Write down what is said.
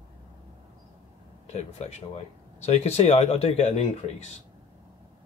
Take the reflection away. So you can see I do get an increase.